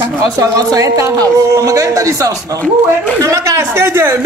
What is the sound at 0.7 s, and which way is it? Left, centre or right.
A man's voice, right.